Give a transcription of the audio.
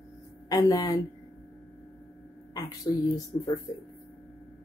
And then actually use them for food.